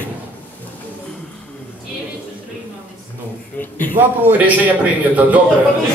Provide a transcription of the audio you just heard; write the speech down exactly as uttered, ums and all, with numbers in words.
Дев'ять утримались. Два против. Рішення прийнято. Добре.